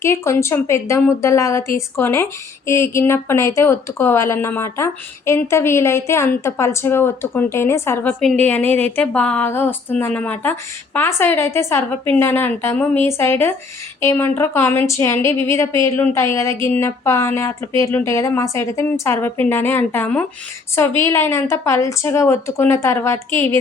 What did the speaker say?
కొంచెం పెద్ద ముద్దలాగా తీసుకొని ఈ గిన్నెప్పనైతే ఒత్తుకోవాలన్నమాట. ఎంత వీలైతే అంత పల్చగా ఒత్తుకుంటేనే సర్వపిండి అనేది అయితే బాగా వస్తుందన్నమాట. మా సైడ్ అయితే సర్వపిండి అని అంటాము, మీ సైడ్ ఏమంటారో కామెంట్ చేయండి. వివిధ పేర్లు ఉంటాయి కదా, గిన్నెప్ప అని అట్లా పేర్లు ఉంటాయి కదా, మా సైడ్ అయితే మేము సర్వపిండి అనే అంటాము. సో వీలైనంత పల్చగా ఒత్తుకున్న తర్వాతకి ఈ